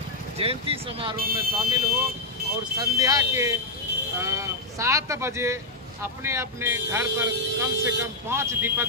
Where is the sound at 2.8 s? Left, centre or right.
Centre.